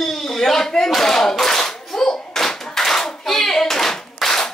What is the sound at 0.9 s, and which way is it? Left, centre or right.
Speech, centre.